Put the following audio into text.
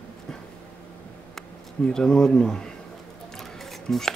Нет, оно одно. Ну что.